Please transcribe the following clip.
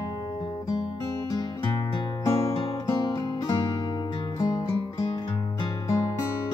(no speech)